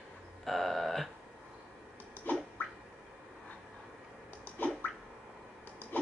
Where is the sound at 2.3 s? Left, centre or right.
Left.